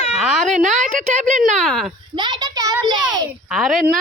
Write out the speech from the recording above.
আরে না, এটা ট্যাবলেট না। না, এটা ট্যাবলেট। আরে না।